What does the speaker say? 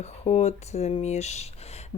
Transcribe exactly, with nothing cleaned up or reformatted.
Переход між.